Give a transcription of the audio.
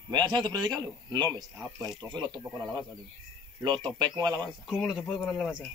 ¿Me da chance de predicarlo? No me dice. Ah, pues entonces lo topo con alabanza, le digo. Lo topé con alabanza. ¿Cómo lo topó con alabanza?